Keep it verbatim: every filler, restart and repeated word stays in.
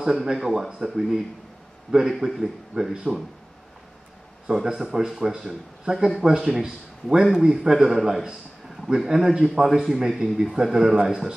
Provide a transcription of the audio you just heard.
Megawatts that we need very quickly, very soon? So that's the first question. Second question is, when we federalize, will energy policy making be federalized as